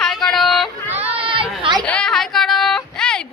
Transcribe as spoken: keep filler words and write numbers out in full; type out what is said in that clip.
High করো, এ high করো, এই।